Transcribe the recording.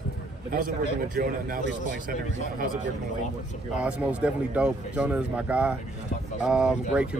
How's it working with Jonah? Now he's playing center. How's it working with him? It's most definitely dope. Jonah is my guy. Great.